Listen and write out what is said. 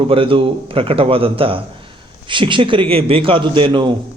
ಬರೆದು ಪ್ರಕಟವಾದಂಥ ಶಿಕ್ಷಕರಿಗೆ ಬೇಕಾದುದೇನು?